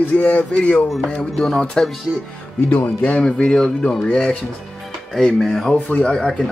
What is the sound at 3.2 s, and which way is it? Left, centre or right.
Speech, centre.